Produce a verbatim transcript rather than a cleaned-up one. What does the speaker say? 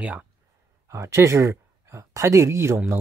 量啊，这是啊它的一种能。